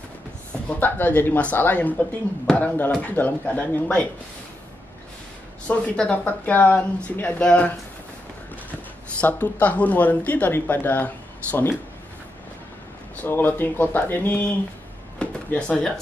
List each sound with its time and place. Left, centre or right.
0.7 s speech: left
5.7 s speech: centre
9.2 s speech: left
13.1 s speech: left
15.1 s a sound: centre